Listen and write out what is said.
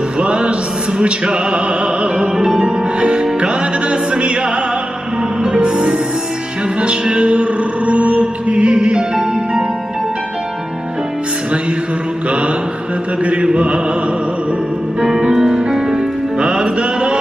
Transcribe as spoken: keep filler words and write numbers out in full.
Ваш звучал, когда смеялись я ваши руки в своих руках отогревал. Когда